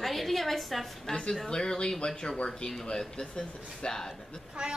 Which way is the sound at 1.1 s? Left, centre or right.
Left.